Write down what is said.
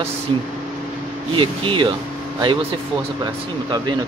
Assim. E aqui, ó, aí você força pra cima, tá vendo?